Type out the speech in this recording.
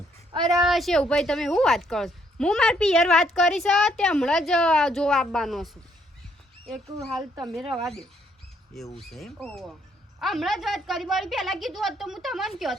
અરે શેવભાઈ, તમે શું વાત કરો છો? હું માર પિયર વાત કરીશ તે હમણાં જ જોવા આવવાનો છું. એક હાલ તમે રવા દો. એવું છે એમ? ઓહો, હમણાં જ વાત કરી. વળી પહેલા કીધું હોત તો હું તમને કયો.